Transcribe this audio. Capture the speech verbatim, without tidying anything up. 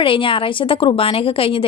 ഞായറാഴ്ചത്തെ കുർബാനയൊക്കെ കഴിഞ്ഞ്.